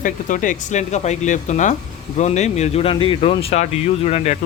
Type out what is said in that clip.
Effect తోటి ఎక్సలెంట్గా పైకి లేపుతున్నా డ్రోన్ని. మీరు చూడండి, ఈ drone shot view చూడండి ఎట్లా.